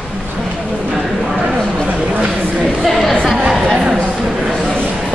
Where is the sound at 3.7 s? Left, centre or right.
Centre.